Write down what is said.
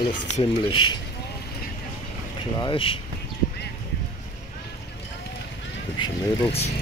Alles ziemlich gleich. Hübsche Mädels.